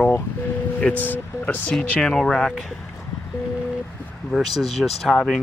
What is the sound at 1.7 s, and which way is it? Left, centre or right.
Speech, centre.